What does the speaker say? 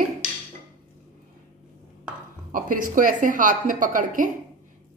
और फिर इसको ऐसे हाथ में पकड़ के।